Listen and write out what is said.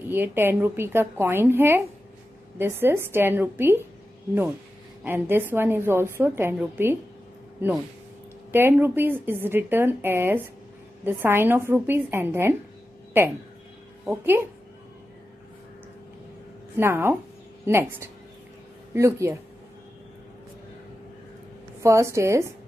ये 10 rupee का coin है. This is 10 rupee note and this one is also 10 rupee note. 10 rupees is written as the sign of rupees and then 10. Okay. Now next, look here. First is